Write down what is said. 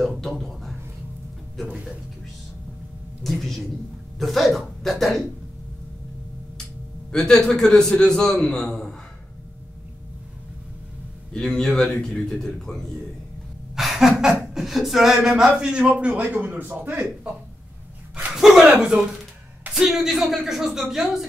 D'Andromaque, de Britannicus, d'Iphigénie, de Phèdre, d'Athalie. Peut-être que de ces deux hommes, il eût mieux valu qu'il eût été le premier. Cela est même infiniment plus vrai que vous ne le sentez. Oh. Vous voilà, vous autres. Si nous disons quelque chose de bien, c'est